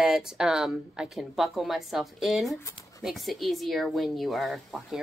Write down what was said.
That I can buckle myself in. Makes it easier when you are walking.